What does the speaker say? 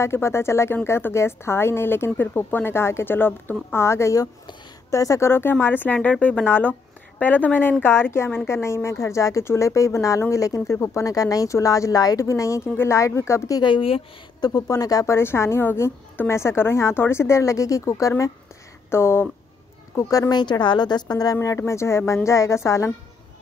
जाके पता चला कि उनका तो गैस था ही नहीं। लेकिन फिर फुप्पो ने कहा कि चलो अब तुम आ गई हो तो ऐसा करो कि हमारे सिलेंडर पे ही बना लो। पहले तो मैंने इनकार किया, मैंने कहा नहीं मैं घर जाके चूल्हे पे ही बना लूँगी। लेकिन फिर फुप्पो ने कहा नहीं चूल्हा आज लाइट भी नहीं है, क्योंकि लाइट भी कब की गई हुई है। तो फुप्पो ने कहा परेशानी होगी, तुम ऐसा करो यहाँ थोड़ी सी देर लगेगी कुकर में, तो कुकर में ही चढ़ा लो, 10-15 मिनट में जो है बन जाएगा सालन।